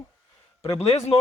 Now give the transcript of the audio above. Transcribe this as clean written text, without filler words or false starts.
Приблизно.